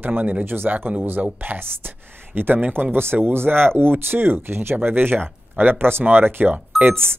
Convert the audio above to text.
Outra maneira de usar quando usa o past. E também quando você usa o to, que a gente já vai ver já. Olha a próxima hora aqui, ó. It's